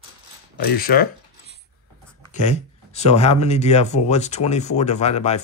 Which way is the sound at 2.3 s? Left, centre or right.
Centre.